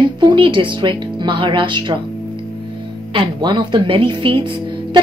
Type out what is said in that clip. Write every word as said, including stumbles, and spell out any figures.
In Pune district, Maharashtra. And one of the many feats that